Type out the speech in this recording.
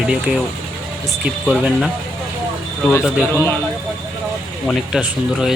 ভিডিওকে স্কিপ করবেন না, পুরোটা দেখুন, অনেকটা সুন্দর হয়ে।